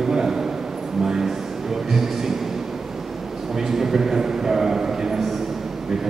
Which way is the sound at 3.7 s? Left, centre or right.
Centre.